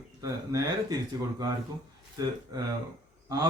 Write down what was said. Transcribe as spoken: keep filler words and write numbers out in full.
ത- നേരെ തിരിച്ചു കൊടുക്കും. ആർക്കും ത്- ആ.